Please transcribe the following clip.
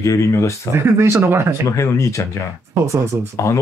げえ微妙だしさ。全然印象残らない。その辺の兄ちゃんじゃん。そうそうそうそう。あの